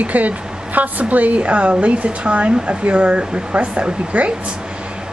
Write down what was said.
You could possibly leave the time of your request, that would be great.